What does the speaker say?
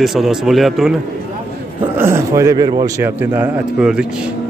Savdosi bo'lyapti buni. Foyda berib olishyapti, endi aytib ko'rdik.